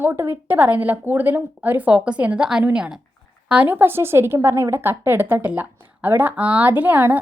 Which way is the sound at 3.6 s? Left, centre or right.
Right.